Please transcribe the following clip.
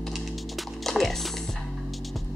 Yes.